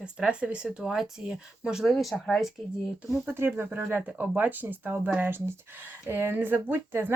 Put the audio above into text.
Стресові ситуації, можливі шахрайські дії. Тому потрібно проявляти обачність та обережність. Не забудьте.